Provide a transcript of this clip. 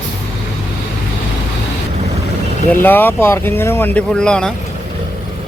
എല്ലാ പാർക്കിങ്ങിനും വണ്ടി ഫുള്ളാണ്.